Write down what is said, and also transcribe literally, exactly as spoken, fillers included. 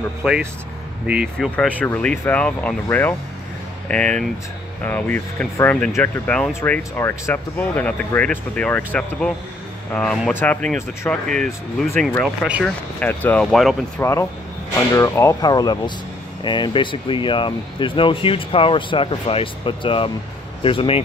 Replaced the fuel pressure relief valve on the rail, and uh, we've confirmed injector balance rates are acceptable. They're not the greatest, but they are acceptable. Um, what's happening is the truck is losing rail pressure at uh, wide open throttle under all power levels, and basically um, there's no huge power sacrifice, but um, there's a main